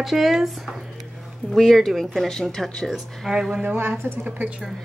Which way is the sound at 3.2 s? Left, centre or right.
Centre.